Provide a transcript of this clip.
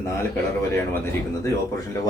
നാല് കളർ വരെയാണ് വന്നിരിക്കുന്നത്. ഓപ്പറേഷനിൽ.